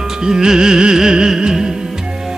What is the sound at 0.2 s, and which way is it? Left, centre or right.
Music, centre.